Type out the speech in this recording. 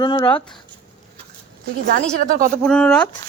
পুরনো রথ, তুই কি জানিস এটা তোর কত পুরনো রথ?